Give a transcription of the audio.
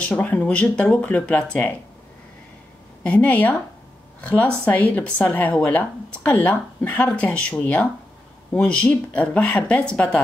نروح نوجد دروك le plat تاعي. هنايا خلاص ça y est البصل ها هو لا تقلى، نحركه شوية ونجيب 4 حبات بطاطا.